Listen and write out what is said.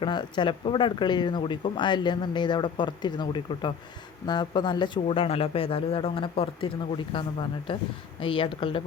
ചിലപ്പോൾ ഇവിടെ അടുക്കളയിലിരുന്ന് കുടിക്കും, അല്ലെന്നുണ്ടെങ്കിൽ ഇതവിടെ പുറത്തിരുന്ന് കുടിക്കും കേട്ടോ. അപ്പോൾ നല്ല ചൂടാണല്ലോ, അപ്പോൾ ഏതായാലും ഇതവിടെ അങ്ങനെ പുറത്തിരുന്ന് കുടിക്കാമെന്ന് പറഞ്ഞിട്ട് ഈ അടുക്കളയുടെ.